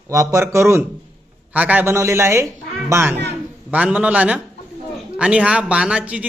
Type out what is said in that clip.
वापर करून हा काय बनवलेला आहे? बाण. बाण बनवला ना? आणि हा बाणाची जी